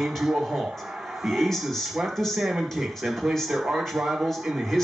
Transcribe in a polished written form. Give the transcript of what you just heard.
To a halt. The Aces swept the Salmon Kings and placed their arch rivals in the history.